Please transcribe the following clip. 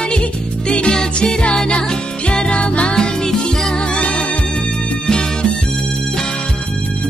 Teny Antsiranana, mpiara-manidina.